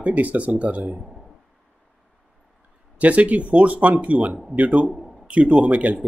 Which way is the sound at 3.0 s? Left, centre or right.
Right.